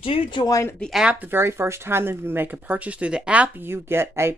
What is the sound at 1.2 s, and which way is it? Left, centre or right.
Speech, right.